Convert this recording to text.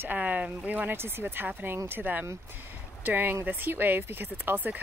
We wanted to see what's happening to them during this heat wave because it's also